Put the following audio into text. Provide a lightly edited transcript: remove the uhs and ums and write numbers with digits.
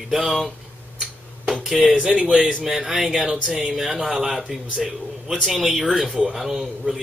You don't, who cares? Anyways, man, I ain't got no team, man. I know how a lot of people say, what team are you rooting for? I don't really